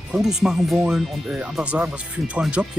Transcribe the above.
Fotos machen wollen und einfach sagen, was wir für einen tollen Job hier